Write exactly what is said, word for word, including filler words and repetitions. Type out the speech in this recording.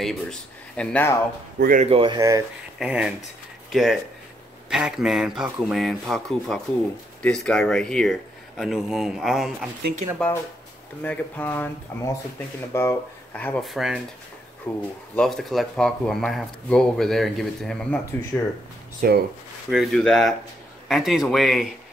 Neighbors. And now we're gonna go ahead and get Pac-Man, Pacu-Man, Pacu Pacu, this guy right here, a new home. Um, I'm thinking about the Mega Pond. I'm also thinking about, I have a friend who loves to collect Pacu. I might have to go over there and give it to him. I'm not too sure. So we're gonna do that. Anthony's away.